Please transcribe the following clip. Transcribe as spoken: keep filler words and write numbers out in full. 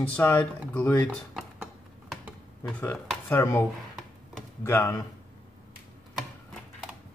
Inside, glue it with a thermo gun.